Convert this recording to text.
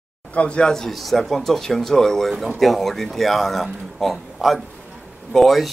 到遮是实在讲足清楚的话，拢讲予恁听啦。吼啊，五个。